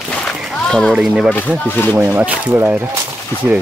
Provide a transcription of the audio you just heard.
तलबाट हिँड्ने बाटो छ, त्यसैले म यहाँ माथिबाट आएर खिचिरहेको।